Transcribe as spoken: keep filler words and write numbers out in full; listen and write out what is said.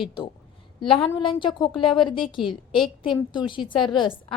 मिळतो. लहान मुलांच्या खोकल्यावर देखील एक थेंब तुळशीचा रस.